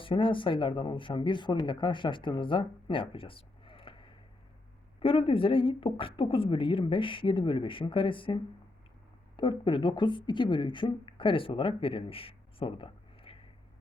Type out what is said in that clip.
Rasyonel sayılardan oluşan bir soruyla karşılaştığımızda ne yapacağız? Görüldüğü üzere 49 bölü 25 7 bölü 5'in karesi, 4 bölü 9 2 bölü 3'ün karesi olarak verilmiş soruda.